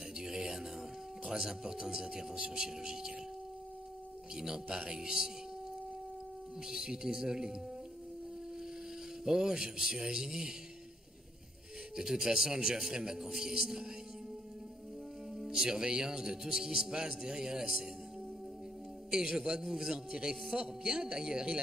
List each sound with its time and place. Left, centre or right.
0.2 s music: right
1.2 s a man's voice: centre
4.6 s a man's voice: right
6.7 s a man's voice: centre
9.2 s a man's voice: centre
12.0 s a man's voice: centre
15.3 s music: centre
15.6 s a man's voice: right
19.0 s a man's voice: right